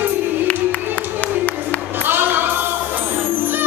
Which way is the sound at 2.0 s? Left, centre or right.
Right.